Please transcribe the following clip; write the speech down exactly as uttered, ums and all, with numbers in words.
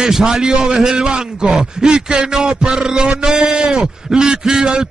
Salió desde el banco y que no perdonó, liquida el